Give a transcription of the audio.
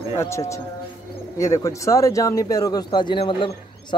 अच्छा अच्छा, ये देखो सारे जामनी पैरों के उस्ताद जी ने मतलब।